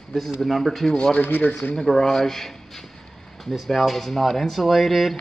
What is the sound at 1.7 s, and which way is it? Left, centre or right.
Speech, centre.